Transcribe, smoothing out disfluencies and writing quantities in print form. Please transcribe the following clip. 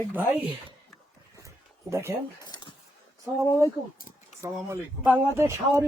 ভাই দেখেন, সালাম আলাইকুম। সালাম আলাইকুম। Bangladesh, how are.